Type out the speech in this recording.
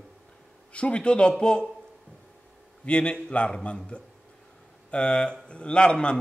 Subito dopo viene l'Armand. L'Armand